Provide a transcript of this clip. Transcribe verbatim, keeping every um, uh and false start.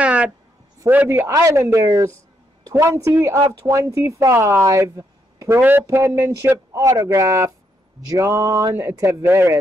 For the Islanders, twenty of twenty-five, pro penmanship autograph, John Tavares.